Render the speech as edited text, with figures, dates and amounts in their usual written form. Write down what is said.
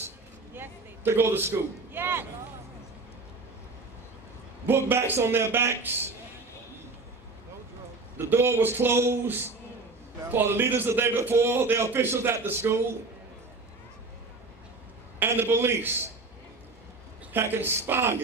To go to school. Yes. Book bags on their backs. The door was closed for the leaders the day before, the officials at the school, and the police had conspired.